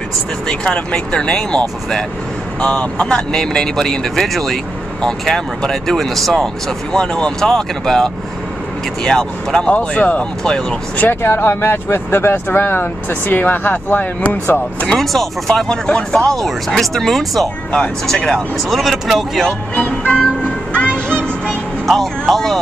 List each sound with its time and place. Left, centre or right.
0.7 s speech: left
2.6 s speech: left
9.7 s speech: left
10.4 s speech: centre
11.0 s speech: left
14.9 s speech: centre
16.3 s speech: centre
19.7 s speech: left
20.9 s music: centre
21.8 s speech: centre